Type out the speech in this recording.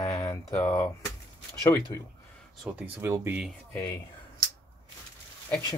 And show it to you. So this will be a action.